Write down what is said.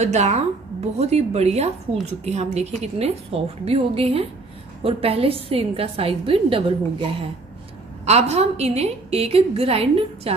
बादाम बहुत ही बढ़िया फूल चुके हैं। आप देखिए कितने सॉफ्ट भी हो गए हैं और पहले से इनका साइज भी डबल हो गया है। अब हम इन्हें एक ग्राइंडर।